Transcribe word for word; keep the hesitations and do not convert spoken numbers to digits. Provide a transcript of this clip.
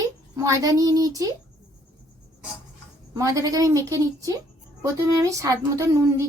ময়দা নিয়ে নিয়েছি, ময়দাটাকে আমি মেখে নিচ্ছি। প্রথমে আমি স্বাদ মতো নুন দিচ্ছি।